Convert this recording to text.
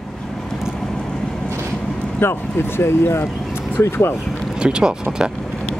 No, it's a 312. 312, okay.